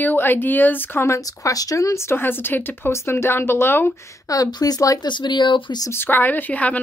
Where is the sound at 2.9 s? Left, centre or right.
Left.